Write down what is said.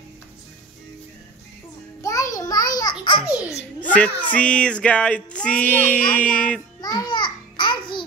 Daddy, Maya, Say cheese, guys, cheese. Maya, Aji.